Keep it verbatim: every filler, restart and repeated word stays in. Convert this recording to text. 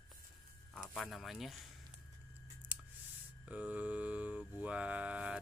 apa namanya? Eh, buat.